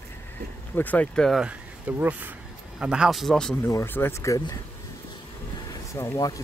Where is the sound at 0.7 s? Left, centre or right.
Left.